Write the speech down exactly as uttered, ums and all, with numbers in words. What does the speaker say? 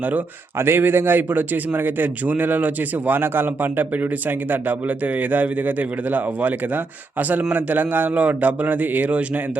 అదేవిధంగా ఇప్పుడు వచ్చేసి మనకైతే జూన్ నెలలో వచ్చేసి వానాకాలం పంట పెట్టుబడి సాయం కింద డబ్బులు అయితే యథావిధిగా అయితే విడుదల అవ్వాలి కదా. అసలు మన తెలంగాణలో డబ్బులు అనేది ఏ రోజున ఎంత.